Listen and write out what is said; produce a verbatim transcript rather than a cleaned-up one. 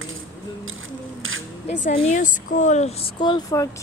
This is a new school. School for